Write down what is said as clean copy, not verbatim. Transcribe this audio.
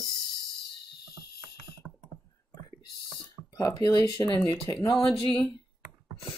Increase population and new technology.